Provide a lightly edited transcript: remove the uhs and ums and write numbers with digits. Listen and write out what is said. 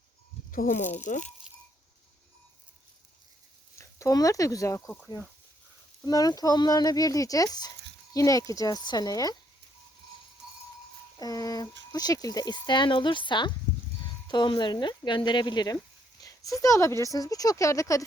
Tohum oldu. Tohumları da güzel kokuyor. Bunların tohumlarını birleyeceğiz. Yine ekeceğiz seneye. Bu şekilde isteyen olursa tohumlarını gönderebilirim. Siz de alabilirsiniz. Birçok yerde kadife.